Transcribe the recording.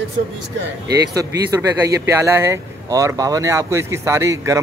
120 का है। 120 रुपये का ये प्याला है। और बाबा ने आपको इसकी सारी गरम।